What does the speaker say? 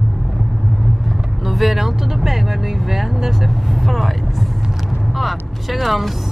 No verão tudo bem, agora no inverno deve ser Freud. Ó, chegamos.